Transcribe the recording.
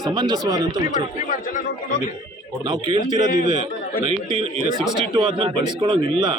ಸಮಂಜಸವಾದಂಥ ಉತ್ತರ ಕೊಡಿ. ನಾವು ಕೇಳ್ತಿರೋದಿದೆ, 19 ಈಗ 62 ಆದ್ಮೇಲೆ ಬಳಸ್ಕೊಳ್ಳೋಂಗಿಲ್ಲ.